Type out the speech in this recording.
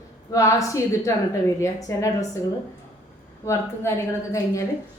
Wash ചെയ്തിട്ടാണ് കേട്ടോ വരിക. ചില ഡ്രസ്സുകൾ വർക്കും കാര്യങ്ങളൊക്കെ കഴിഞ്ഞാൽ.